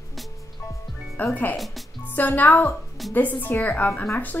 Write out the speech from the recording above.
Okay, so now this is here. I'm actually